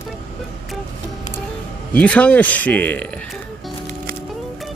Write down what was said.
이상해 씨.